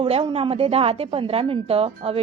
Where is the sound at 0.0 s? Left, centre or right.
Centre.